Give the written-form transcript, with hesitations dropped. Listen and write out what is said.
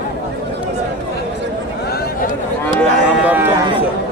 দাম দর চলতেছে।